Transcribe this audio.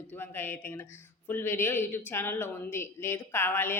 గుత్తి వంకాయ అయితే కనుక ఫుల్ వీడియో యూట్యూబ్ ఛానల్లో ఉంది. లేదు కావాలి.